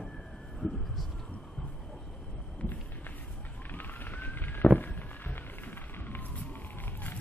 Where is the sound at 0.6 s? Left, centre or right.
Centre.